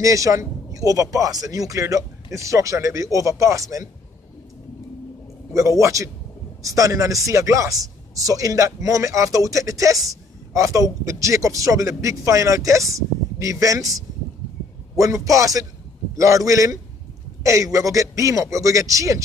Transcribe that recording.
Nation overpass, the nuclear destruction that be overpass, man. We're going to watch it standing on the sea of glass. So in that moment, after we take the test, after the Jacob's trouble, the big final test, the events, when we pass it, Lord willing, hey, we're going to get beam up, we're going to get changed.